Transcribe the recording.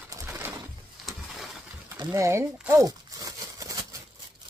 And then, oh,